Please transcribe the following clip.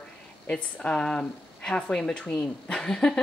It's halfway in between.